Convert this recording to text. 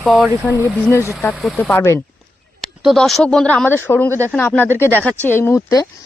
পাওয়ার refund নিয়ে business start করতে পারবেন। তো দর্শক বন্ধুরা, আমাদের শোরুমকে দেখেন, আপনাদেরকে দেখাচ্ছি এই মুহূর্তে।